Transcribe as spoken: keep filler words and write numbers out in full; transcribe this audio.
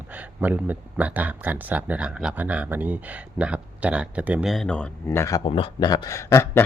มาลุ้นมาตามกันสำหรับแนวทางลาวพัฒนาวันนี้นะครับจะหนักจะเต็มแน่นอนนะครับผมเนาะนะครับอ่ะนะ